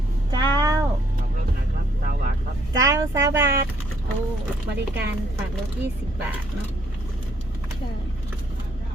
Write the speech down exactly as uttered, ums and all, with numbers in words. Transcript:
เจ้า ขับรถนะครับซาวบาทครับ เจ้าซาบาท โอ้ บริการฝากรถ ยี่สิบ บาทเนาะ ใช่